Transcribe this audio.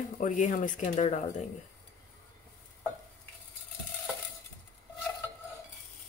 और ये हम इसके अंदर डाल देंगे।